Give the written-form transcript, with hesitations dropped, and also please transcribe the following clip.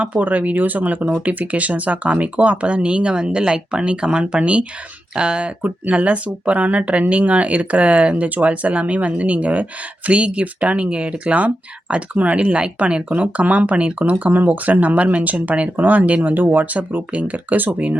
போடுற வீடியோஸ் உங்களுக்கு நோட்டிஃபிகேஷன்ஸாக காமிக்கும். அப்போ தான் நீங்கள் வந்து லைக் பண்ணி, கமெண்ட் பண்ணி, நல்லா சூப்பரான ட்ரெண்டிங்காக இருக்கிற இந்த ஜுவல்ஸ் எல்லாமே வந்து நீங்கள் ஃப்ரீ கிஃப்டாக நீங்கள் எடுக்கலாம். அதுக்கு முன்னாடி லைக் பண்ணியிருக்கணும், கமெண்ட் பண்ணியிருக்கணும், கமெண்ட் பாக்ஸில் நம்பர் மென்ஷன் பண்ணியிருக்கணும். அண்ட் then வந்து WhatsApp group link இருக்குது. ஸோ வேணும்.